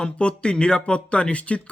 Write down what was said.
সম্পত্তির নিরাপত্তা নিশ্চিত।